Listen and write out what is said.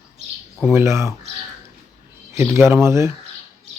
কুমিল্লা ঈদগার মাঝে।